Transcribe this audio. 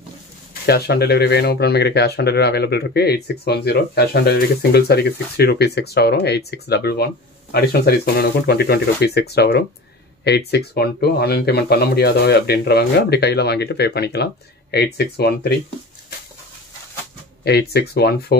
Cash on delivery வேணும் அப்படின்னா cash on delivery available இருக்குது. 8610. கேஷ் ஆன் டெலிவரிக்கு சிங்கிள் சாரிக்கு 60 rupees extra வரும். 8611. அடிஷனல் சாரீஸ் ஒன்றுக்கும் 20 20 rupees extra வரும். 8612. ஆன்லைன் பேமெண்ட் பண்ண முடியாதவ அப்படின்றவங்க அப்படி கையில் வாங்கிட்டு பே பண்ணிக்கலாம். 8613, 8614.